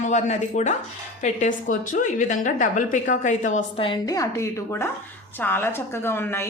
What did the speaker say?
అమ్మవారిని అది కూడా పెట్టేసుకోవచ్చు. ఈ విధంగా డబుల్ పికాక్ అయితే వస్తాయండి. అటు ఇటు కూడా చాలా చక్కగా ఉన్నాయి.